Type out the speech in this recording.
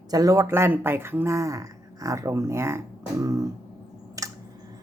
จะโลดแล่นไปข้างหน้า อารมณ์เนี้ย